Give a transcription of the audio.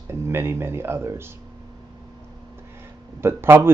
And many, many others. But probably